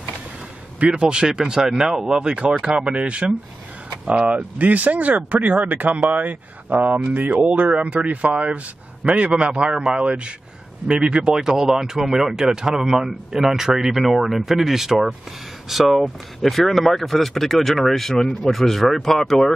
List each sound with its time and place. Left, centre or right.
0.7 s a man's voice: right; by 19.3 s centre